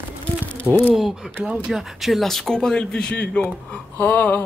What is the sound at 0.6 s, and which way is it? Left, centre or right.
Speech, left.